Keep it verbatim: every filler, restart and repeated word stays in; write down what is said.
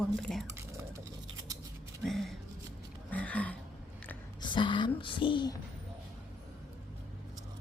วงไปแล้ว มา มาค่ะ สามสี่